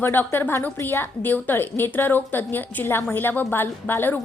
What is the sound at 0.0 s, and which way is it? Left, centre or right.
A woman's voice, left.